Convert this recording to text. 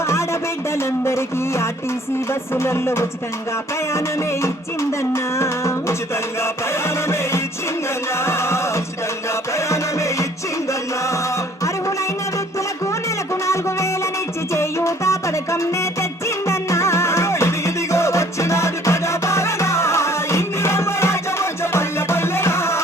ఆడబిడ్డలందరికీ RTC బస్సులలో ఉచితంగా ప్రయాణమే ఇచ్చిందన్నా. ఉచితంగా ప్రయాణమే ఇచ్చిందన్నా, ఉచితంగా ప్రయాణమే ఇచ్చిందన్నా. అర్హులైన వృద్ధులకు నెలకు 4000నిచ్చి చేయూత పథకం నే తెచ్చిందన్నా. ఇదిగో వచ్చినది ప్రజాపాలన, ఇందిరమ్మ రాజ్యం వచ్చే పల్లె పల్లెనా.